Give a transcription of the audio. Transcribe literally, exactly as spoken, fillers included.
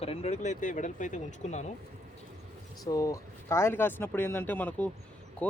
రెండు అడుగులు అయితే వెడల్పు అయితే ఉంచుకున్నాను. సో కాయలు కాసినప్పుడు ఏంటంటే మనకు.